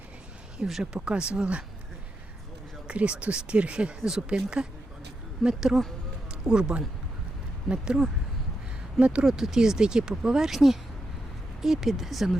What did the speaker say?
І вже показувала Крістускірхе зупинка метро Урбан. Метро. Метро тут їздить і по поверхні, і під землею.